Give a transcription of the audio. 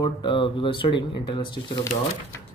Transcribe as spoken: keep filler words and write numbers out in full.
What uh, we were studying, internal structure of the earth.